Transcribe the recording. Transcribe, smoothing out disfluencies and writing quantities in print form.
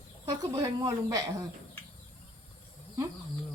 เฮ้ยคือบ่เห็นงัวลุงแบะเฮ้ย